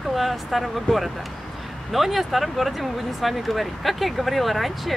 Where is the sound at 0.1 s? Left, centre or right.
Centre.